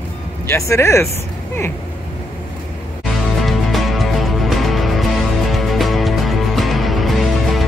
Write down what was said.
Yes, it is.